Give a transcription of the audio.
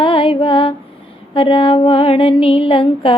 આવ્યા. રાવણની લંકા.